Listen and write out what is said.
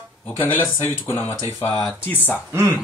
Ukiangalia sasa hivi tuko na mataifa 9.